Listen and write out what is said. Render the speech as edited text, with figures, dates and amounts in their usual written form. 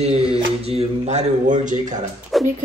De Mario World aí, cara.